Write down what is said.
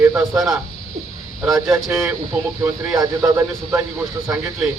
येत असताना राज्याचे उपमुख्यमंत्री अजितदादांनी सुद्धा ही गोष्ट सांगितली.